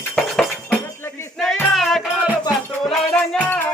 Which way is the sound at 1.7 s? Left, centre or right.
Centre.